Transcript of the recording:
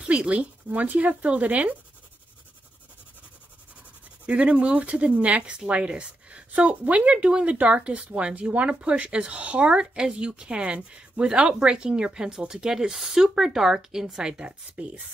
Completely. Once you have filled it in, you're going to move to the next lightest. So when you're doing the darkest ones, you want to push as hard as you can without breaking your pencil to get it super dark inside that space.